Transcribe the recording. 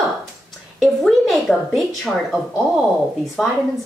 If we make a big chart of all these vitamins,